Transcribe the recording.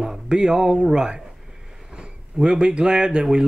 be all right. We'll be glad that we